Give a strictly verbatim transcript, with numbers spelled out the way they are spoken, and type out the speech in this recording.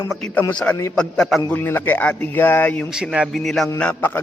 Makita mo sa kanila yung pagtatanggol nila kay Ate Guy, yung sinabi nilang napaka